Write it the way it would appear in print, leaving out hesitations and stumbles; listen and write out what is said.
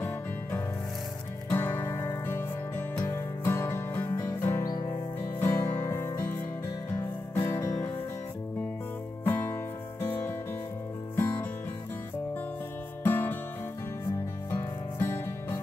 (no speech)